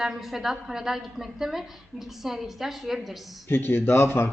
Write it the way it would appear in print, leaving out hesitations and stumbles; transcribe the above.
Müfredat paralel gitmekte mi? Bilgisayara ihtiyaç duyabiliriz. Peki daha farklı.